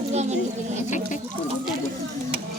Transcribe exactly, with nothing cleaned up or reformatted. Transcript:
থাক থাক, করবো করবো।